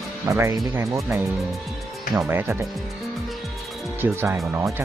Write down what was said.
Máy bay MiG-21 này nhỏ bé thật đấy. Chiều dài của nó chắc.